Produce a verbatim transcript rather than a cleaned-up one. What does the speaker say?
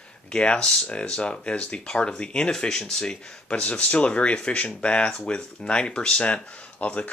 gas as, uh, as the part of the inefficiency, but it's still a very efficient bath with ninety percent of the